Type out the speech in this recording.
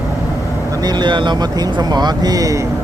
ตอนนี้เรือเรามาทิ้งสมอที่